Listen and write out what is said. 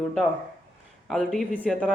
കേട്ടോ. അതുകൊണ്ട് ഈ ഫിസിയോതെറാപ്പി.